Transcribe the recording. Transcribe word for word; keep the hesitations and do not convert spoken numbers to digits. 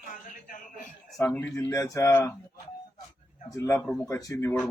सांगली जिल्ह्याच्या जिल्हा प्रमुखाची निवड.